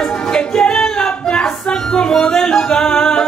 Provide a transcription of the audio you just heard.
Que quieren la plaza como de lugar.